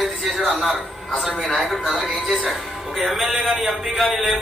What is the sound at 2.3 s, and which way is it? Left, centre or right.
A man's voice, centre.